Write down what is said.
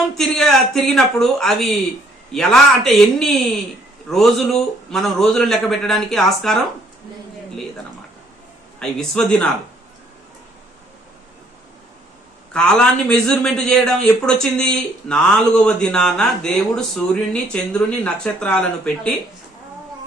తిరిగినప్పుడు అవి ఎలా అంటే ఎన్ని రోజులు మనం రోజులు లెక్క పెట్టడానికి ఆస్కారం లేదన్నమాట. అవి విశ్వదినాలు. కాలాన్ని మెజర్మెంట్ చేయడం ఎప్పుడు వచ్చింది? నాలుగవ దినాన దేవుడు సూర్యుణ్ణి, చంద్రుణ్ణి, నక్షత్రాలను పెట్టి.